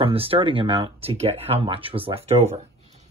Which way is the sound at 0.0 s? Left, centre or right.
Right.